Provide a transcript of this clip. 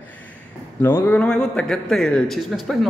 Lo único que no me gusta es que el Chisme Express no.